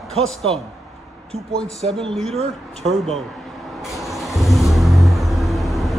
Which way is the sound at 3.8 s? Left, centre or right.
Centre.